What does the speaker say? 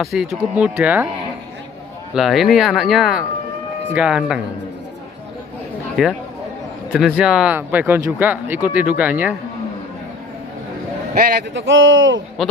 Masih cukup muda. Lah ini anaknya ganteng. Ya. Jenisnya pegon juga, ikut indukannya. Untuk.